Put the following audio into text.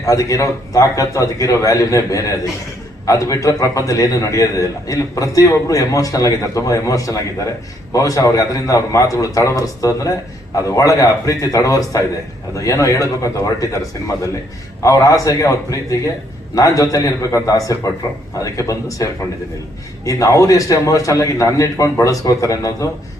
ಅದಕ್ಕಿರೋ ತಾಕತ್ತು, ಅದಕ್ಕಿರೋ ವ್ಯಾಲ್ಯೂನೇ ಬೇರೆ. ಅದಕ್ಕೆ ಅದು ಬಿಟ್ಟರೆ ಪ್ರಪಂಚದಲ್ಲಿ ಏನು ನಡೆಯೋದೇ ಇಲ್ಲ. ಇಲ್ಲಿ ಪ್ರತಿಯೊಬ್ರು ಎಮೋಷನಲ್ ಆಗಿದ್ದಾರೆ, ತುಂಬಾ ಎಮೋಷನಲ್ ಆಗಿದ್ದಾರೆ. ಬಹುಶಃ ಅವ್ರಿಗೆ ಅದರಿಂದ ಅವ್ರ ಮಾತುಗಳು ತಡವರಿಸ್ತು ಅಂದ್ರೆ ಅದು ಒಳಗೆ ಆ ಪ್ರೀತಿ ತಡವರಿಸ್ತಾ ಇದೆ. ಅದು ಏನೋ ಹೇಳ್ಬೇಕು ಅಂತ ಹೊರಟಿದ್ದಾರೆ ಸಿನಿಮಾದಲ್ಲಿ. ಅವ್ರ ಆಸೆಗೆ, ಅವ್ರ ಪ್ರೀತಿಗೆ ನಾನ್ ಜೊತೆಲಿ ಇರ್ಬೇಕಂತ ಆಸೆ ಪಟ್ರು, ಅದಕ್ಕೆ ಬಂದು ಸೇರ್ಕೊಂಡಿದ್ದೀನಿ ಇಲ್ಲಿ. ಇನ್ನು ಅವ್ರು ಎಷ್ಟು ಎಮೋಷನಲ್ ಆಗಿ ನನ್ನ ಇಟ್ಕೊಂಡು ಬಳಸ್ಕೋತಾರೆ ಅನ್ನೋದು.